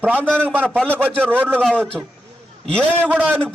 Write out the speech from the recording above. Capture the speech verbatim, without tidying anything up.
ప్రాంతానికి మన పల్లెకు వచ్చే రోడ్లు కావచ్చు, ఏవి కూడా ఆయనకు.